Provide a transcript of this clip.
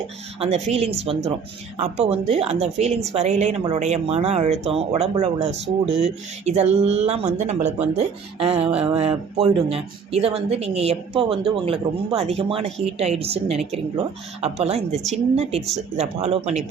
அந்த ஃபீலிங்ஸ் வந்துடும். அப்போ வந்து அந்த ஃபீலிங்ஸ் வரையிலே நம்மளுடைய மன அழுத்தம், உடம்புல உள்ள சூடு, இதெல்லாம் வந்து நம்மளுக்கு வந்து போயிடுங்க. இதை வந்து நீங்கள் எப்போ வந்து உங்களுக்கு ரொம்ப அதிகமான ஹீட் ஆகிடுச்சுன்னு நினைக்கிறீங்களோ அப்போல்லாம் இந்த சின்ன டிப்ஸ் இதை ஃபாலோ பண்ணி.